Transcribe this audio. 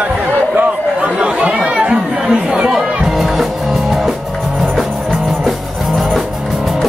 Go. 1, 2, 3, 4.